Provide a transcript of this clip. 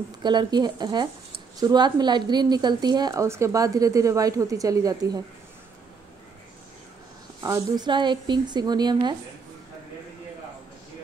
Colour की है। शुरुआत में लाइट ग्रीन निकलती है और उसके बाद धीरे धीरे वाइट होती चली जाती है। और दूसरा एक पिंक सिंगोनियम है।